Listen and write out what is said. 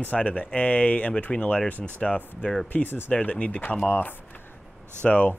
Inside of the A and between the letters and stuff, there are pieces there that need to come off. So